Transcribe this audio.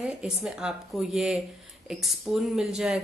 इसमें आपको ये एक स्पून मिल जाएगा।